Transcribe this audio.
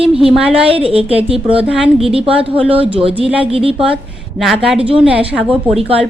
হিমালয়ের একটি প্রধান গিরিপথ হল জজিলা গিরিপথ। নাগার্জুন সাগর পরিকল্পনা।